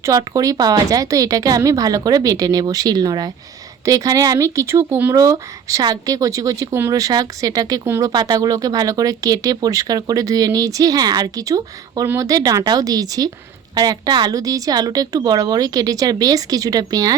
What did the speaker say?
চট করেই পাওয়া যায়। তো এটাকে আমি ভালো করে বেটে নেব শিলনোড়ায়। তো এখানে আমি কিছু কুমড়ো শাককে, কচি কচি কুমড়ো শাক, সেটাকে কুমড়ো পাতাগুলোকে ভালো করে কেটে পরিষ্কার করে ধুয়ে নিয়েছি। হ্যাঁ, আর কিছু ওর মধ্যে ডাঁটাও দিয়েছি, আর একটা আলু দিয়েছি। আলুটা একটু বড় বড়ই কেটেছি, আর বেশ কিছুটা পেঁয়াজ।